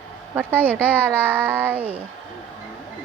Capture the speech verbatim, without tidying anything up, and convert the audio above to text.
วอดก้าอยากได้อะไร